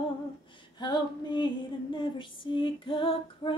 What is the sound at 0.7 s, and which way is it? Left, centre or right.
Female singing, centre.